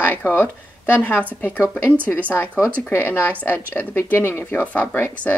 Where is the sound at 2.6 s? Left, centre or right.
Left.